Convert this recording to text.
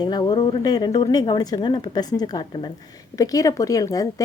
ஒரு உருண்டை ரெண்டு உருண்டையும் கவனிச்சுங்க. நான் இப்போ பிசைஞ்சு காட்டுறேன் பாருங்க. இப்போ கீரை பொரியலுங்க.